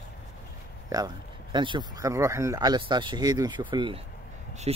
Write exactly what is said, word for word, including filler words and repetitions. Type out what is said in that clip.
يلا خلينا نشوف، خلينا نروح على أستاذ شهيد ونشوف ال... شو.